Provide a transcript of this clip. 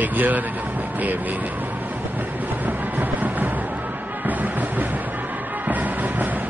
เยอะนะครับในเกมนี้